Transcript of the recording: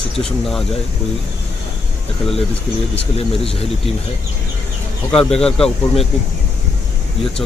Situation ना आ जाए कोई अकेले लेडीज़ के लिए, जिसके लिए मेरी सहेली टीम है। हॉकर बेगर का ऊपर में खूब ये चल।